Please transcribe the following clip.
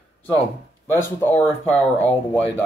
So that's with the RF power all the way down.